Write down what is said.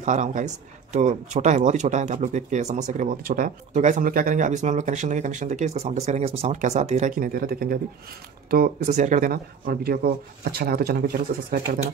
दिखा रहा हूँ गाइस। तो छोटा है, बहुत ही छोटा है, तो आप लोग देख के समझ सकते हो बहुत ही छोटा है। तो गाइस हम लोग क्या करेंगे, अब इसमें हम लोग कनेक्शन देंगे, कनेक्शन देके इसका साउंड टेस्ट करेंगे, इसमें साउंड कैसा दे रहा है कि नहीं दे रहा है देखेंगे अभी। तो इसे शेयर कर देना और वीडियो को अच्छा लगा तो चैनल को जरूर से सब्सक्राइब कर देना।